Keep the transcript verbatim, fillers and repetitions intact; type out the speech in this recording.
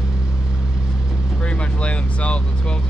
Pretty much lay themselves. The twelves.